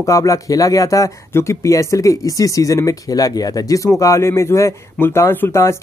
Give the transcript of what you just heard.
मुकाबला खेला गया था जो कि पीएसएल के इसी सीजन में खेला गया था, जिस मुकाबले में जो है मुल्तान सुल्तान।